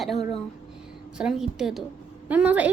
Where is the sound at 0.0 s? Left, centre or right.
Centre.